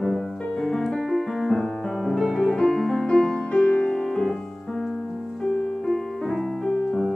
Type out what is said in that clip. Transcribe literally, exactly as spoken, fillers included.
(no speech)